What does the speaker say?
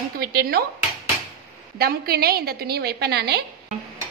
தம்க்கு விட்டுடணும். தம்க்குன்னே இந்த துணி வைப்பேன் நான்.